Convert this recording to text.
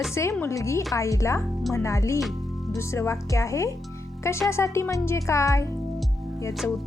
असे मुलगी आईला म्हणाली. दुसरं वाक्य आहे, कशासाठी म्हणजे काय? याचं